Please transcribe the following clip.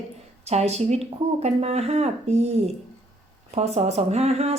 ใช้ชีวิตคู่กันมา 5 ปี พ.ศ.